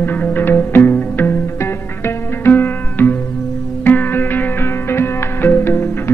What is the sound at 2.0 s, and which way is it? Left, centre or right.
Music, left.